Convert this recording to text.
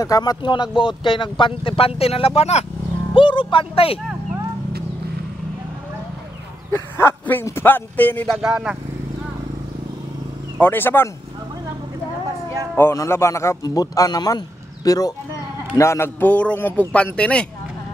Kamat ngo nagbuot kay nagpante-pante na laban ah. Puro pante. Haping pante ni Dagana. O di sabon. O nang laban nakabutan naman pero na nagpurong mo pug pante ni.